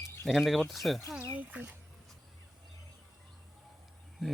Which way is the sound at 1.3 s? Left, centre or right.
Right.